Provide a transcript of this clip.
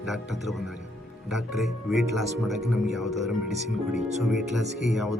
Doctor ಹತ್ರ ಬಂದಾಗ, ಡಾಕ್ಟ್ರೇ, ವೇಟ್ ಲಾಸ್ ಮಾಡೋಕೆ ನಮ್ಗೆ ಯಾವುದಾದ್ರೂ ಮೆಡಿಸಿನ್ ಕೊಡಿ. ಸೊ ವೇಟ್ ಲಾಸ್ಗೆ ಯಾವ್ದು.